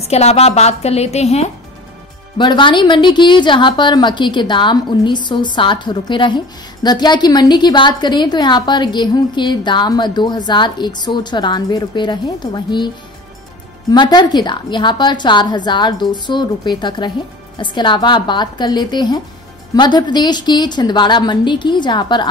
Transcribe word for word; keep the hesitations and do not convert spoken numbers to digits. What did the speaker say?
इसके अलावा बात कर लेते हैं बड़वानी मंडी की, जहां पर मक्के के दाम उन्नीस सौ साठ रुपए रहे। दतिया की मंडी की बात करें तो यहां पर गेहूं के दाम दो हजार एक सौ चौरानवे रुपए रहे, तो वहीं मटर के दाम यहां पर चार हजार दो सौ रुपए तक रहे। इसके अलावा बात कर लेते हैं मध्य प्रदेश की छिंदवाड़ा मंडी की, जहां पर।